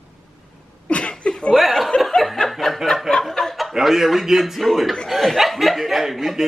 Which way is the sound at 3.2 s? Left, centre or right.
Centre.